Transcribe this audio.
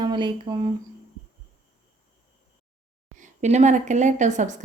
അലൈക്കും. പിന്നെ മറക്കല്ലേ കേട്ടോ, സബ്സ്ക്രൈബ്.